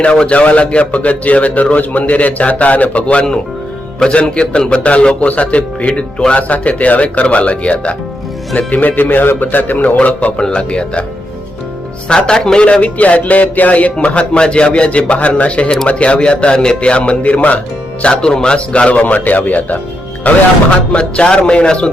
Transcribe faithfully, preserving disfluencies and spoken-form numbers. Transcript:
મહિનાઓ જવા લાગ્યા. ભગતજી હવે દરરોજ મંદિરે જાતા અને ભગવાનનું ભજન કીર્તન બધા લોકો સાથે, ભીડ ટોળા સાથે તે હવે કરવા લાગ્યા હતા અને ધીમે ધીમે હવે બધા તેમને ઓળખવા પણ લાગ્યા હતા. સાત આઠ મહિના વીત્યા એટલે ત્યાં એક મહાત્મા જે આવ્યા, જે બહારના શહેરમાંથી આવ્યા હતા અને તે આ મંદિરમાં ચાતુર્માસ ગાળવા માટે આવ્યા હતા. હવે આ મહાત્મા ચાર મહિના સુધી.